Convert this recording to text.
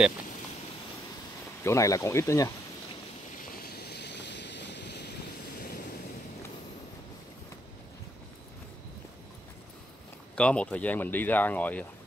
Đẹp. Chỗ này là còn ít đó nha. Có một thời gian mình đi ra ngoài.